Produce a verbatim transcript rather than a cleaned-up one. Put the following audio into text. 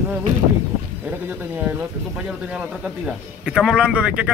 Nueve mil y pico. Era que yo tenía, el otro compañero tenía la otra cantidad. Estamos hablando de qué